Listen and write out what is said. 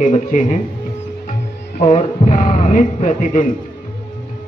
बच्चे हैं और नित प्रतिदिन।